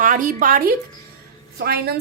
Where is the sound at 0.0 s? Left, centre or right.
Right.